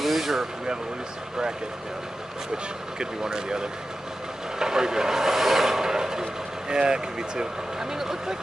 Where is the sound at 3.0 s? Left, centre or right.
Centre.